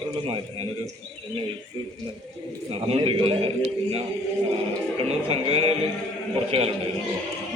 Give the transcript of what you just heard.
ഞാനൊരു പിന്നെ എഴുത്ത് നടന്നുകൊണ്ടിരിക്കുന്നുണ്ട്. പിന്നെ കണ്ണൂർ സംഘടനയിൽ കുറച്ച് കാലം ഉണ്ടായിരുന്നു.